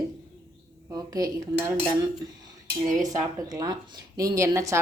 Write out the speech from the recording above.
Okay, இருந்தாலும் ton, இதவே சாப்பிட்டுக்கலாம். நீங்கள் என்ன?